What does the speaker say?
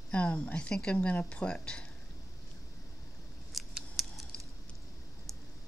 I think I'm going to put